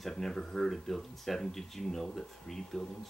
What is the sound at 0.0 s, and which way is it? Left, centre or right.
Speech, centre.